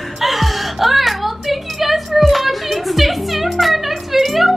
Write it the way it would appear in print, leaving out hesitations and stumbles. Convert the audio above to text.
Alright, well, thank you guys for watching. Stay tuned for our next video.